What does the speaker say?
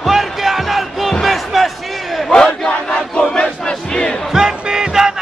ورجعنا لكم مش ماشيين، ورجعنا لكم مش ماشيين. من ميدان.